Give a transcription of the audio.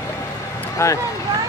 Hi.